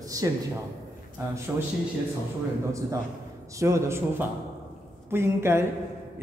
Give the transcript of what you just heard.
线条，熟悉写草书的人都知道，所有的书法不应该。